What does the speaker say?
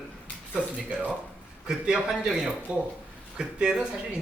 했었으니까요. 그때 환경이었고 그때는 사실.